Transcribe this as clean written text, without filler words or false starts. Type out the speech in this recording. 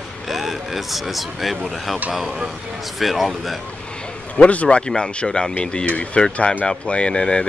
It's able to help out, fit all of that. What does the Rocky Mountain Showdown mean to you? Your third time now playing in it.